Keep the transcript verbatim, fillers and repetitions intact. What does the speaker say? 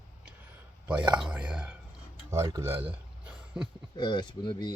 Bayağı var ya. Harikulade. Evet, bunu bir